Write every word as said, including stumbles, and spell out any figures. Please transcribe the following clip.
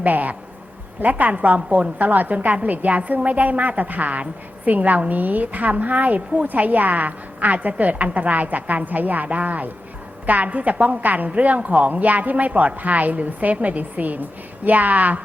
แบบ และการปลอมปนตลอดจนการผลิตยาซึ่งไม่ได้มาตรฐาน สิ่งเหล่านี้ทำให้ผู้ใช้ยาอาจจะเกิดอันตรายจากการใช้ยาได้ การที่จะป้องกันเรื่องของยาที่ไม่ปลอดภัยหรือ Safe Medicine ยา